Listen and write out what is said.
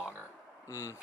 Longer.